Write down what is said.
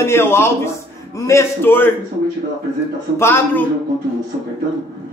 Daniel Alves, Nestor, Pablo.